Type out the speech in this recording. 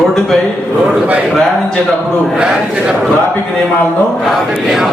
రోడ్డుపై ప్రయాణించేటప్పుడు ట్రాఫిక్ నియమాలను.